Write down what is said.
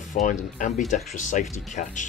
Find an ambidextrous safety catch.